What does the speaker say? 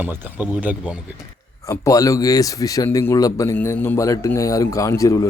അമർത്തുക. അപ്പോൾ വീട്ടിലേക്ക് പോകാം നമുക്ക്. അപ്പോൾ hello guys, fish hunting കുള്ളപ്പൻ ഇങ്ങനെയൊന്നും വലട്ടിങ്ങനെ ആരും കാണിച്ചു തരൂല.